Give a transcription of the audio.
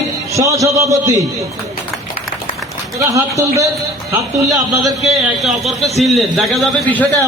সহসভাপতি। হাত তুলবেন, হাত তুললে আপনাদেরকে একে অপরকে চিনলেন, দেখা যাবে বিষয়টা।